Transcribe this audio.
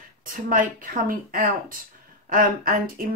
to make coming out and